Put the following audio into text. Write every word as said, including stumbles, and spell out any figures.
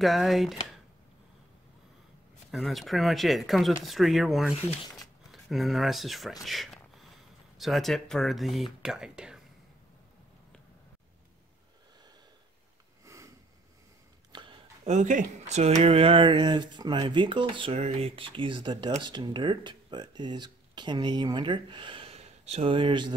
Guide, and that's pretty much it. It comes with a three-year warranty, and then the rest is French. So that's it for the guide. Okay, so here we are with my vehicle. Sorry, excuse the dust and dirt, but it is Canadian winter. So here's the